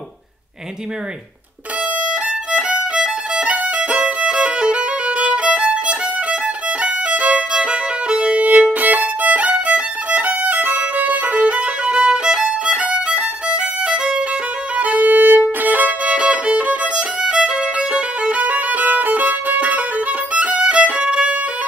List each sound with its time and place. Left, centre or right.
2.5 s violin: centre
8.7 s violin: right; by 14.2 s centre
14.8 s violin: right
16.2 s violin: right